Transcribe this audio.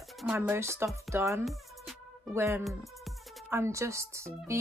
My most stuff done when I'm just